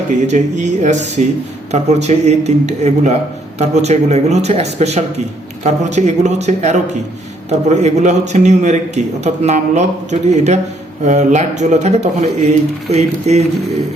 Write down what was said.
কি, এই যে ESC, তারপর হচ্ছে এই তিনটে এগুলা, তারপর হচ্ছে এগুলো, এগুলো হচ্ছে স্পেশাল কি, তারপর হচ্ছে এগুলো হচ্ছে অ্যারো কি, তারপরে এগুলো হচ্ছে নিউমেরিক কি, অর্থাৎ নামলক যদি এটা লাইট জ্বলে থাকে তখন এই এই এই।